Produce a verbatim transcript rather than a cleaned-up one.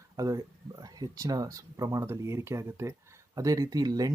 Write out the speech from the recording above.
ಅದು ಹೆಚ್ಚಿನ ಪ್ರಮಾಣದಲ್ಲಿ ಏರಿಕೆ ಆಗುತ್ತೆ. ಅದೇ ರೀತಿ.